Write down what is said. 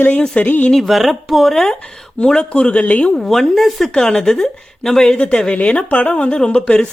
இதுலையும் சரி, இனி வரப்போகிற மூலக்கூறுகள்லையும் 1sக்கானது நம்ம எழுத தேவையில்லை. ஏன்னா படம் வந்து ரொம்ப பெருசாக.